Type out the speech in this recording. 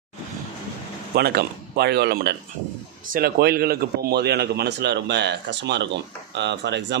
வணக்கம், வாழ்க வளமுடன். சில கோயில்களுக்கு போகும்போது எனக்கு மனசில் ரொம்ப கஷ்டமாக இருக்கும். For example.